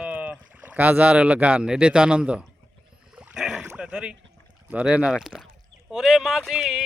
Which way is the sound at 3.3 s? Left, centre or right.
Centre.